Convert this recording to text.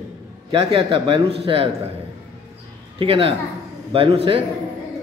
क्या क्या आता है? बैलून से सजाया जाता है, ठीक है ना, बैलून से।